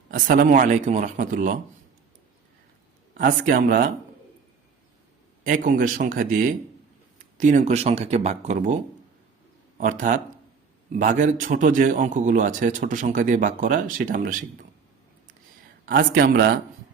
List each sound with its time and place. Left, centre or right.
0.1 s a man's voice: right
3.2 s a man's voice: right
5.4 s a man's voice: right
15.9 s a man's voice: right